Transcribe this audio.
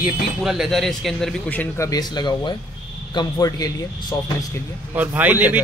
ये भी पूरा लेदर है, इसके अंदर भी कुशन का बेस लगा हुआ है कंफर्ट के लिए, सॉफ्टनेस के लिए। और भाई ने भी।